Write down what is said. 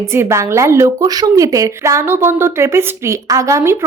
যে বাংলার লোকসঙ্গীতের প্রাণবন্ত টেপেস্ট্রি আগামী।